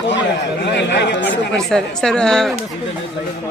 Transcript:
Super sir. Sir.